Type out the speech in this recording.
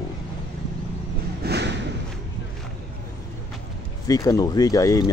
Fica no vídeo aí, minha.